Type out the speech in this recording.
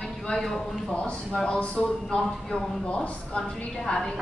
When you are your own boss, you are also not your own boss. Contrary to having